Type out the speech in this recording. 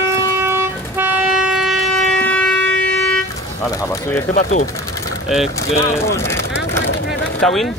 Ale hałasuje. Chyba tu. Chawin?